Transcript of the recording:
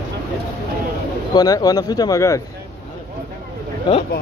Wanaficha magari. Ha?